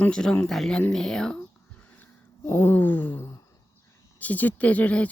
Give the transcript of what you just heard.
주렁주렁 달렸네요. 오우, 지주대를.